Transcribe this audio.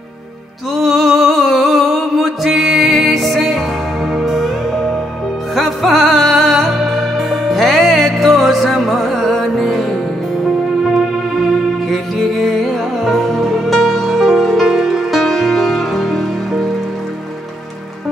तू मुझसे खफा है तो ज़माने के लिए।